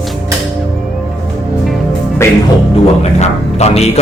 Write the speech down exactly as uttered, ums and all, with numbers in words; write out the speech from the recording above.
เป็น หก ดวงนะครับ ตอนนี้ก็